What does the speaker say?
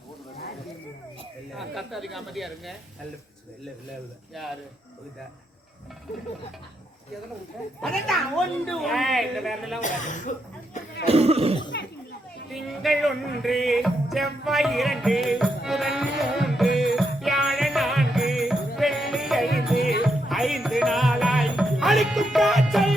கத்தாதீங்க, அமைதியா இருங்க. இல்ல இல்ல இல்ல இல்ல. யாரு? அதான் ஒன்று. ஏய், இந்த விரலெல்லாம் விடாத. திங்கள் 1, செவ்வாய் 2, புதன் 3, வியாழன் 4, வெள்ளி 5, 5 நாளாய் அளிக்கும் காய்ச்சல்.